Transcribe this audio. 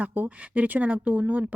Ako, diretso na lang tunod.